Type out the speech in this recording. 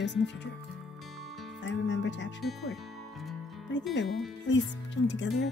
In the future, if I remember to actually record. But I think I will. At least putting together.